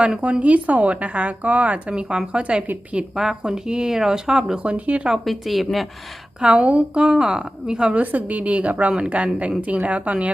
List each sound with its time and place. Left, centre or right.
0.2 s a woman's voice: right
1.9 s a woman's voice: right
3.2 s speech: centre
4.6 s a woman's voice: right
5.2 s speech: centre
6.4 s a woman's voice: right
8.0 s a woman's voice: right